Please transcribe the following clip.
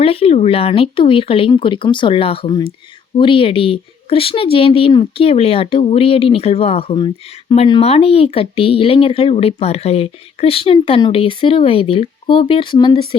உலகில் உள்ள அனைத்து உயிர்களையும் குறிக்கும் சொல்லாகும். உரியடி. கிருஷ்ண ஜெயந்தியின் முக்கிய விளையாட்டு உரியடி நிகழ்வு ஆகும். மண் பானையை கட்டி இளைஞர்கள் உடைப்பார்கள். கிருஷ்ணன் தன்னுடைய சிறு வயதில் கோபியர் சுமந்து.